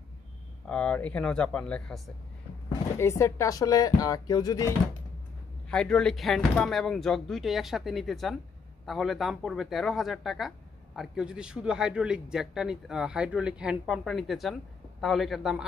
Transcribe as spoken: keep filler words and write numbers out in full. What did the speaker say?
আর এখানেও জাপান লেখা আছে। এই সেটটা আসলে কেউ যদি hydraulic hand pump এবং জগ দুইটাই একসাথে নিতে চান তাহলে দাম পড়বে তেরো হাজার টাকা। আর কেউ যদি শুধু হাইড্রোলিক জ্যাকটা নিতে, হাইড্রোলিক হ্যান্ড পাম্পটা নিতে চান তাহলে এটার দাম।